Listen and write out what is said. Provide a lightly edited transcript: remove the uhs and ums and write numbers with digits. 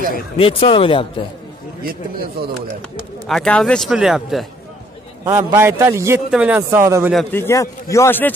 Necha savdo bo'lyapti? 7 million savdo bo'lyapti. Akamiz necha pul deyapti? Mana baytal 7 million savdo bo'lyapti ekan. Yosh necha?